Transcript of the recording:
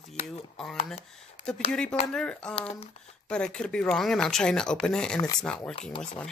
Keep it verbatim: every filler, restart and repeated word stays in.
View on the Beautyblender, um, but I could be wrong, and I'm trying to open it and it's not working with one.